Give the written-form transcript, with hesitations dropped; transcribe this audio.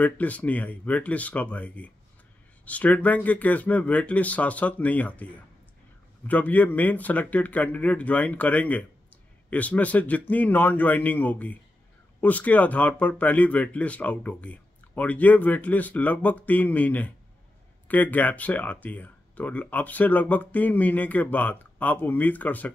Wait list नहीं आई, wait list कब आएगी? स्टेट बैंक के केस में वेट लिस्ट साथ साथ नहीं आती है। जब ये main selected candidate join करेंगे, इसमें से जितनी नॉन ज्वाइनिंग होगी उसके आधार पर पहली wait list out होगी और ये वेट लिस्ट लगभग 3 महीने के गैप से आती है। तो अब से लगभग 3 महीने के बाद आप उम्मीद कर सकते।